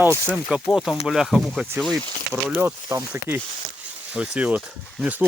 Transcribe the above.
Цим капотом, бляха-муха, цілий прольот, там такий оці от. Не.